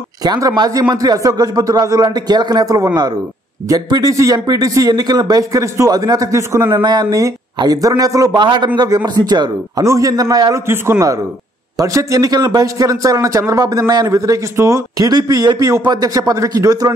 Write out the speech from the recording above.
కేంద్ర మాజీ మంత్రి అశోక్ గజపతిరాజు లాంటి కీలక నేతలు ఉన్నారు. జడ్పీటీసీ, ఎంపీటీసీ ఎన్నికలను బహిష్కరిస్తూ అధినేత తీసుకున్న నిర్ణయాన్ని ఆ ఇద్దరు నేతలు బాహాటంగా విమర్శించారు. అనూహ్య నిర్ణయాలు తీసుకున్నారు. పరిషత్ ఎన్నికలను బహిష్కరించాలన్న చంద్రబాబు నిర్ణయాన్ని వ్యతిరేకిస్తూ టీడీపీ ఏపీ ఉపాధ్యక్ష పదవికి జ్యోతుల